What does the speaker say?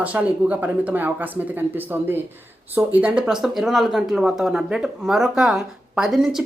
వర్షాలు ఎక్కువగా పరిమితమయ్యే అవకాశం అయితే కనిపిస్తోంది. సో ఇదండి ప్రస్తుతం 24 గంటల వాతావరణ అప్డేట్. మరొక 10 నుంచి